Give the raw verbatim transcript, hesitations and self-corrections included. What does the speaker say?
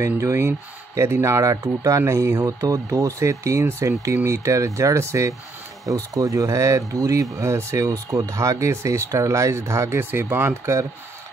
Benzoin. यदि नाड़ा टूटा नहीं हो तो दो से तीन सेंटीमीटर जड़ से उसको जो है दूरी से उसको धागे से, स्टरलाइज धागे से बांधकर।